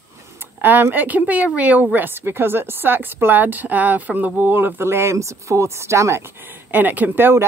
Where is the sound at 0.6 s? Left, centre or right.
Right.